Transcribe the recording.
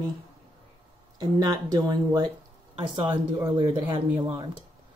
And not doing what I saw him do earlier that had me alarmed.